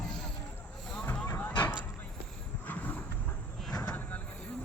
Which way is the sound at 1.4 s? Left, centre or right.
Left.